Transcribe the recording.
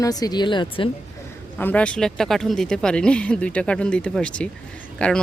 সিরিয়ালে আছেন। আমরা আসলে একটা কার্টুন দিতে পারিনি, দুইটা কার্টুন দিতে পারছি, কারণ।